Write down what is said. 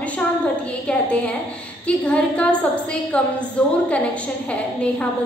निशांत भट्ट ये कहते हैं कि घर का सबसे कमजोर कनेक्शन है नेहा।